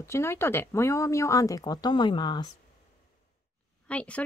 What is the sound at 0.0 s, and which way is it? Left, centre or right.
Speech, left.